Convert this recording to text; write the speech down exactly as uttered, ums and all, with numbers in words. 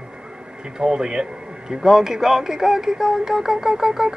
Keep holding it. Keep going, keep going, keep going, keep going, go, go, go, go, go, go.